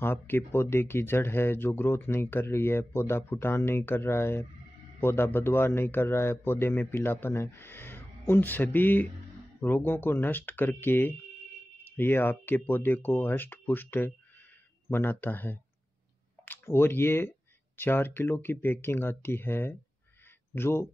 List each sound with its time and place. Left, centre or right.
0.0 s speech: left
16.6 s a man's voice: left